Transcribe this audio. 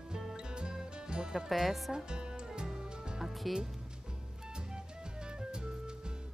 Outra peça. Aqui.